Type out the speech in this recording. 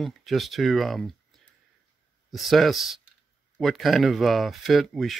Just to assess what kind of fit we